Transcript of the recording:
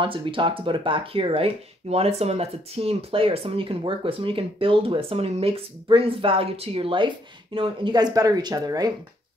We talked about it back here, right? You wanted someone that's a team player, someone you can work with, someone you can build with, someone who brings value to your life, you know, and you guys better each other, right?